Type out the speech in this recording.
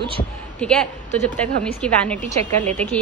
ठीक है, तो जब तक हम इसकी वैनिटी चेक कर लेते कि।